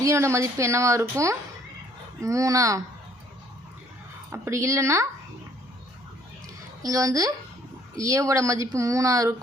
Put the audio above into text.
பியோட மதிப்பு என்னவாக இருக்கும்? மூணா? அப்படி இல்லைன்னா இங்கே வந்து ஏவோட மதிப்பு மூணாக இருக்கும்.